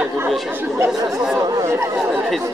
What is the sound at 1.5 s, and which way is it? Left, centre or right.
Speech, right.